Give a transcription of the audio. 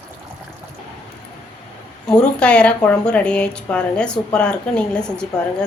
முருங்கைக்காய் எறா குழம்பு ரெடி ஆயிடுச்சு பாருங்கள். சூப்பராக இருக்குது. நீங்களும் செஞ்சு பாருங்கள்.